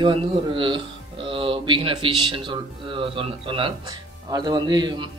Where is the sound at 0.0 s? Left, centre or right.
Right.